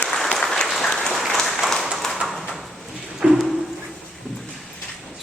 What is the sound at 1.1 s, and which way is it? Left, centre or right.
Applause, centre.